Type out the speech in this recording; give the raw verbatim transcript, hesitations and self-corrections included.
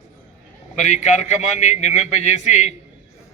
మరి ఈ కార్యక్రమాన్ని నిర్వహింపజేసి.